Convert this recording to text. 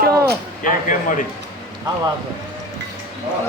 કે મળી. હા, વાંધો.